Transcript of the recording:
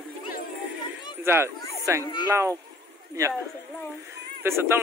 Ntxawm xeem Lauj. Tus xov tooj.